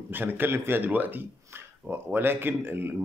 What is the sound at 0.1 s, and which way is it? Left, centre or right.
Speech, right.